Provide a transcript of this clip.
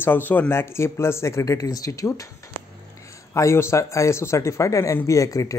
Also a NAAC A+ accredited institute, ISO certified and NBA accredited.